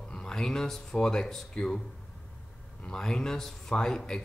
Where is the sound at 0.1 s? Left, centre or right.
Centre.